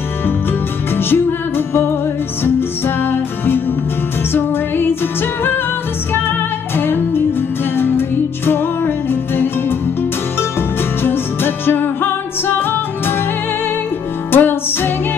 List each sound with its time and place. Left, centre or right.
0.5 s music: left
3.0 s music: left
6.8 s music: left
11.0 s music: left
14.3 s music: left